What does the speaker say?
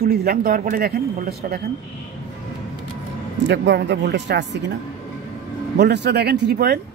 তুলে দিলাম, দেওয়ার পরে দেখেন ভোল্টেজটা দেখেন, দেখবো আমাদের ভোল্টেজটা আসছে কিনা। ভোল্টেজটা দেখেন 3.